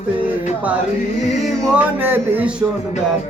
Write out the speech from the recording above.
পারি মনে ভীষণ ব্যথা।